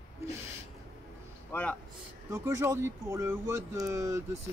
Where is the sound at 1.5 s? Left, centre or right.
Centre.